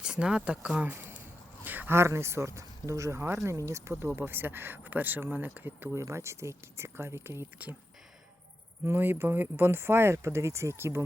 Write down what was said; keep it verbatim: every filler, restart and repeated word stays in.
Міцна така. Гарний сорт, дуже гарний, мені сподобався. Вперше в мене квітує, бачите, які цікаві квітки. Ну і Бонфаєр, подивіться, які.